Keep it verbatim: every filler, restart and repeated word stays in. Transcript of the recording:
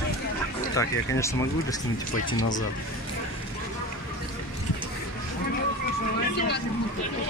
Так, я, конечно, могу рискнуть и пойти назад.